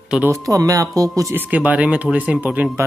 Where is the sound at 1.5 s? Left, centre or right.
Centre.